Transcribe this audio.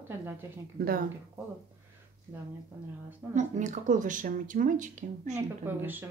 Да, техники глубоких вколов. Да, мне понравилось. Ну, никакой высшей математики. Никакой высшей.